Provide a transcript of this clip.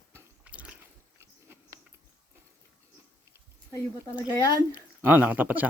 Sa'yo ba talaga yan? Ah, nakatapat sa.